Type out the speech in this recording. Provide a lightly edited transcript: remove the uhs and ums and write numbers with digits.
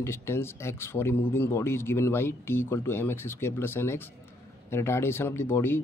Distance x for a moving body is given by t equal to mx square plus nx. The retardation of the body